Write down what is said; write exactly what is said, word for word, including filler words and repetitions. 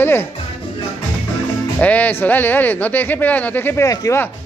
Dale. Eso, dale, dale. No te dejé pegar, no te dejé pegar, esquivá.